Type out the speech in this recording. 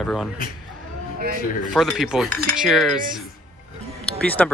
Everyone. Cheers. For the people. Cheers. Piece number